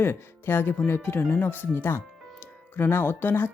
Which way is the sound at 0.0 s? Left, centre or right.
Left.